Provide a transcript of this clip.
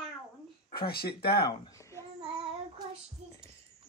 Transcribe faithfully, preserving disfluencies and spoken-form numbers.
Crash it down. Yeah, crash it.